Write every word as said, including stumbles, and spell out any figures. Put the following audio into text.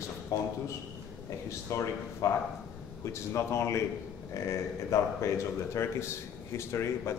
Of Pontus, a historic fact, which is not only a, a dark page of the Turkish history, but